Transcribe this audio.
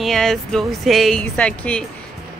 Dos reis aqui.